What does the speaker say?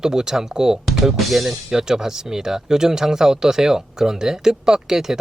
또 못 참고 결국에는 여쭤봤습니다. 요즘 장사 어떠세요? 그런데 뜻밖의 대답.